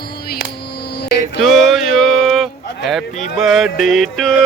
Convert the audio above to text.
To you, happy birthday to.